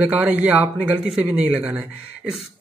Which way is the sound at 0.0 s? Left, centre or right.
Centre.